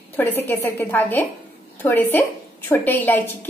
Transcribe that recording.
थोड़े से केसर के धागे, थोड़े से छोटे इलायची।